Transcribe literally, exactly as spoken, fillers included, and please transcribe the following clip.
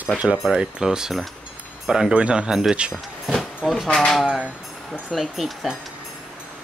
Spatula para i-close sila. Parang gawin sa sandwich ba? Oh, char. Looks like pizza.